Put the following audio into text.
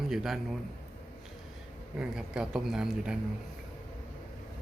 อยู่ด้านนู้น นู่นครับกาต้มน้ำอยู่ด้านนู้น